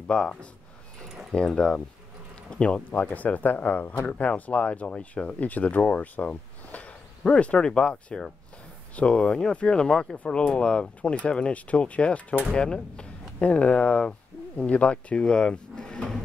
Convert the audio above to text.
Box. And you know, like I said, 100-pound slides on each of the drawers. So very sturdy box here. So you know, if you're in the market for a little 27-inch tool chest, tool cabinet, and you'd like to